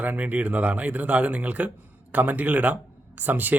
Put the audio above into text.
വേണ്ടി ഇടുന്നതാണ്. ഇതിന് താഴെ നിങ്ങൾക്ക് കമൻറ്റുകൾ ഇടാം, സംശയം.